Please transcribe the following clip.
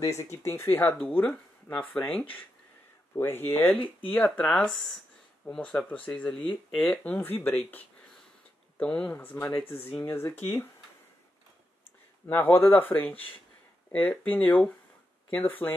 Esse aqui tem ferradura na frente, o RL, e atrás, vou mostrar para vocês ali, é um V-brake. Então, as manetezinhas aqui. Na roda da frente é pneu Kenda Flame.